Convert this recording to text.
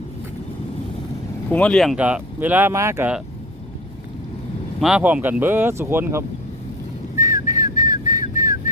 ผู้มาเลี้ยงกะเวลามากะ มาพร้อมกันเบิดสุคนครับ